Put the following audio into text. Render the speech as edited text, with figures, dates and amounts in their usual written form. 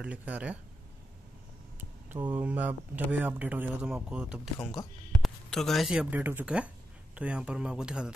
लिखा आ रहा है। तो मैं जब ये अपडेट हो जाएगा तो मैं आपको तब दिखाऊंगा। तो गाइस ये अपडेट हो चुका है, तो यहाँ पर मैं आपको दिखा देता हूँ।